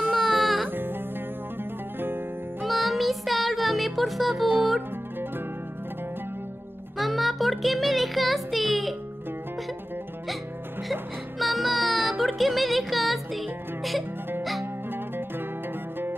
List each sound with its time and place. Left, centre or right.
0.1 s music: centre
0.7 s music: right
2.6 s music: centre
7.0 s music: centre
10.9 s music: centre
14.6 s music: right